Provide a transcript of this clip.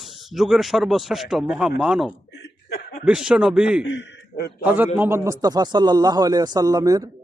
যুগের সর্বশ্রেষ্ঠ মহামানব বিশ্বনবী হযরত মুহাম্মদ মুস্তাফা সাল্লাল্লাহু আলাইহি সাল্লামের।